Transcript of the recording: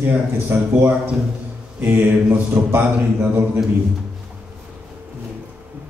A Quetzalcóatl, nuestro padre y dador de vida.